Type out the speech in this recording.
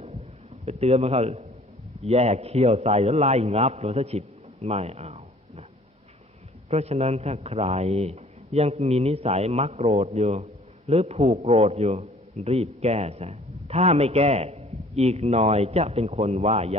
ไปเตือนมันเขา แยกเขี้ยวใส่แล้วไล่งับหรือซะฉิบไม่เอานะ เพราะฉะนั้นถ้าใคร ยังมีนิสัยมักโกรธอยู่หรือผูกโกรธอยู่รีบแก้ซะถ้าไม่แก้อีกหน่อยจะเป็นคนว่าย